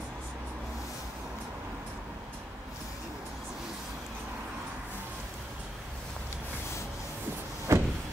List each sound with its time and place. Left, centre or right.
7.7 s vehicle: right